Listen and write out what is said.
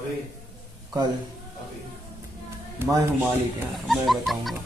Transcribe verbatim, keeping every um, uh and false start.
कल। मैं हूँ मालिक यहाँ का, मैं बताऊंगा।